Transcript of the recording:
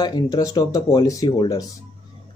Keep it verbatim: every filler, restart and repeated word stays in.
Interest of the policy holders.